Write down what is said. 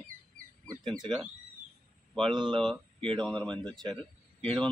గుర్తించగా వాళ్ళల్లో 700 మంది వచ్చారు. 700.